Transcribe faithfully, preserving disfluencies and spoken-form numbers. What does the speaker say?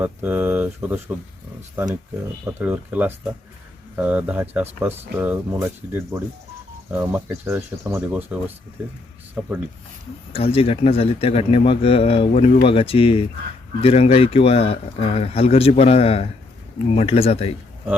अ, शोधाशोध स्थानिक अ, पातळीवर केला असता अ, दहाच्या आसपास अ, मुलाची डेड बॉडी मक्याच्या शेतामध्ये गोसावी वस्ती येथे सापडली. काल जी घटना झाली त्या घटनेमाग अ, वन विभागाची दिरंगाई किंवा अ, हलगर्जीपणा म्हटलं जात आहे.